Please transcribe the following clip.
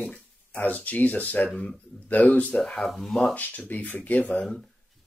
As Jesus said, those that have much to be forgiven.